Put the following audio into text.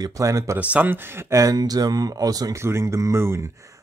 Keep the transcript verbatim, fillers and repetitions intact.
A planet, but a sun, and um, also including the moon.